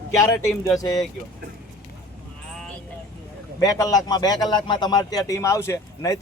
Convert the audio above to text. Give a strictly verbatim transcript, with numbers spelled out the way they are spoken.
ક્યારે ટીમ જશે એ કયો. બે કલાકમાં બે કલાકમાં તમારે ત્યાં ટીમ આવશે, નહીં.